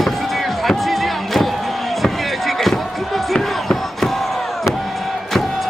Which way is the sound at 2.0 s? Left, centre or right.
Centre.